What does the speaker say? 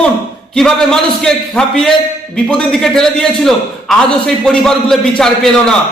কিভাবে মানুষকে খাপিয়ে বিপদের দিকে ঠেলে দিয়েছিল, আজও সেই পরিবারগুলো বিচার পেল না।